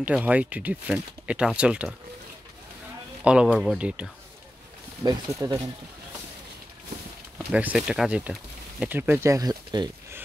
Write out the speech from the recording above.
এটা হয় একটু ডিফারেন্ট। এটা আঁচলটা, all over body. এটা ব্যাক সাইডটা দেখেন তো, ব্যাক সাইডটা কাজ এটা। এটার প্রাইস।